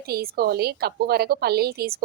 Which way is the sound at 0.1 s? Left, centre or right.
Right.